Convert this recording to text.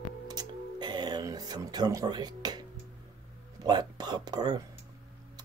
And some turmeric, black pepper.